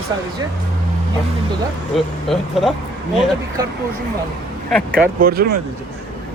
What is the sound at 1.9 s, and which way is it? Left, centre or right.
Speech, centre.